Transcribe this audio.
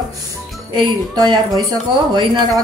यही तयार भइसक्यो होइन र।